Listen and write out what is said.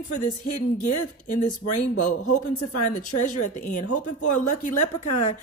For this hidden gift in this rainbow, hoping to find the treasure at the end, hoping for a lucky leprechaun.